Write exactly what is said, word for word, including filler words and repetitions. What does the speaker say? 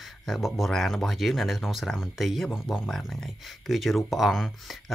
បុរាណរបស់យើងនៅក្នុងសារមន្ទីរបងបងបាទហ្នឹងហើយគឺជារូបព្រះអង្គ។